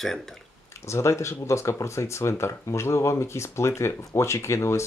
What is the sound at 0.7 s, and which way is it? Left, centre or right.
Speech, left.